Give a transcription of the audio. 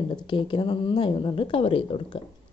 കേക്കിനെ നന്നായി ഒന്നുകൊണ്ട് കവർ ചെയ്ത് കൊടുക്കുക.